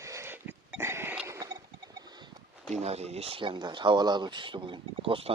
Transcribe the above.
Binali, İskender, havalar uçuştu bugün. Kostan.